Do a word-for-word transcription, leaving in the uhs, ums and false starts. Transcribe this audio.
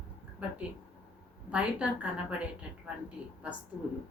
కాబట్టి బయట కనబడేటటువంటి వస్తువులు.